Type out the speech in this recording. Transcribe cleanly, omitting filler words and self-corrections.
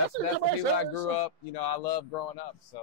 That's the people I grew up. You know, I love growing up. So.